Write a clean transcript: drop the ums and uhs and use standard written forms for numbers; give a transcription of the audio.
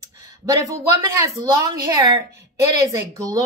But if a woman has long hair, it is a